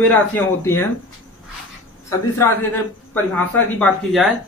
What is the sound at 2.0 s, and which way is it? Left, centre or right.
A man's voice, centre.